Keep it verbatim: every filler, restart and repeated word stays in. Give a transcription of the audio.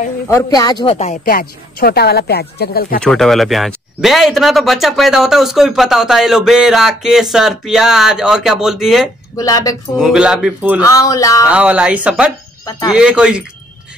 और प्याज होता है, प्याज छोटा वाला प्याज, जंगल का छोटा वाला प्याज। बे इतना तो बच्चा पैदा होता है उसको भी पता होता है, एलोवेरा, केसर, प्याज और क्या बोलती है, गुलाबी फूल, गुलाबी फूल, आंवला, आंवला, ये सब। ये कोई।